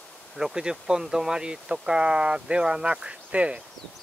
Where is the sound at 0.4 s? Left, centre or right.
Centre.